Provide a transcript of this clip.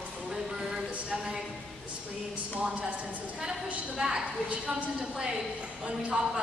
The liver, the stomach, the spleen, small intestine. So it's kind of pushed to the back, which comes into play when we talk about